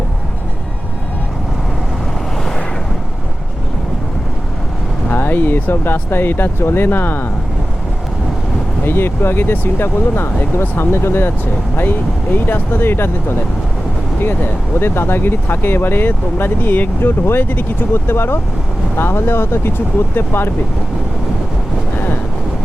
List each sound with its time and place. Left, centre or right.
5.0 s speech: left
8.8 s speech: left
17.0 s speech: left